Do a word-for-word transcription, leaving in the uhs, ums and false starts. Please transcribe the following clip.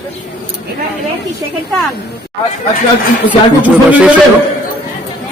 পুজো এবার শেষ হলো।